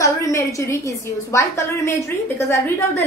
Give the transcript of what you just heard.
Color imagery is used. Why color imagery? Because I read out the